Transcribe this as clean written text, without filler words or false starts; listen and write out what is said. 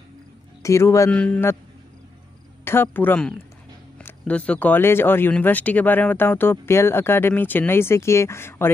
तिरुवनंतपुरम। दोस्तों कॉलेज और यूनिवर्सिटी के बारे में बताऊं तो पीएल अकादमी चेन्नई से किए और।